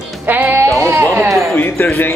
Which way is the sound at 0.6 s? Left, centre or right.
Right.